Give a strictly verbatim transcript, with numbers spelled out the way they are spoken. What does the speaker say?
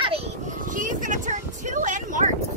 She's gonna turn two in March.